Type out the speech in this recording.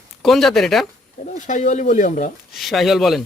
কোন জাতের এটা? এটা শাহিওয়ালি বলি আমরা। শাহিওয়াল বলেন।